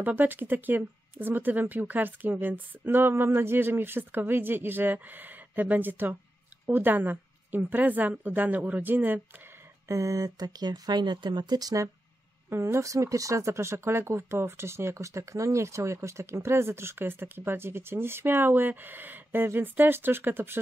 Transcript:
Babeczki takie z motywem piłkarskim, więc no mam nadzieję, że mi wszystko wyjdzie i że będzie to udana impreza, udane urodziny, takie fajne, tematyczne. No w sumie pierwszy raz zaprasza kolegów, bo wcześniej jakoś tak, no nie chciał jakoś tak imprezy, troszkę jest taki bardziej, wiecie, nieśmiały, więc też troszkę to